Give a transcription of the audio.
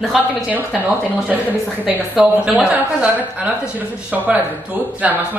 נכון, תמיד כשהיינו קטנות, היינו משאירות את הביס הכי טעים לסוף. למרות שאני לא כזה אוהבת, אני לא אוהבת את השילוב של שוקולד ותות, זה ממש.